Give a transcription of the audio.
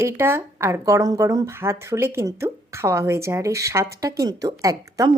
এটা আর গরম গরম ভাত হলে কিন্তু খাওয়া হয়ে যায়। আর এর স্বাদটা কিন্তু একদম।